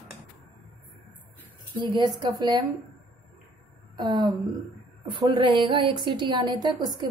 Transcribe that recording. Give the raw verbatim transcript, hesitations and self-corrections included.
ये गैस का flame full रहेगा एक सीटी आने तक। उसके।